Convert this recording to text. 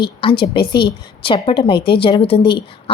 అని చెప్పేసి చెప్పటం అయితే జరుగుతుంది.